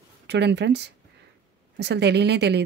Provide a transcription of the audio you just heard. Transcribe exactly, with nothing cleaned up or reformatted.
చూడండి ఫ్రెండ్స్, అసలు తెలియనే తెలియదు.